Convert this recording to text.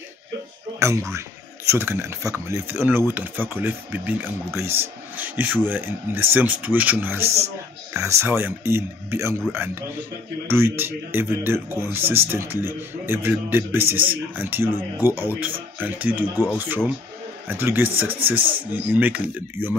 angry so they can unfuck my life. The only way to unfuck your life be being angry, guys. If you are in the same situation as how I am in, be angry and do it every day consistently, every day basis, until you go out from, until you get success, you make your money.